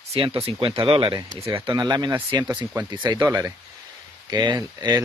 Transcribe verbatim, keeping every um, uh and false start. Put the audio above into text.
ciento cincuenta dólares y se gastó en la lámina ciento cincuenta y seis dólares, que es, es